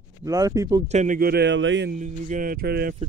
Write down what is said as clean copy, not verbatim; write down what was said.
A lot of people tend to go to LA, and we're gonna try to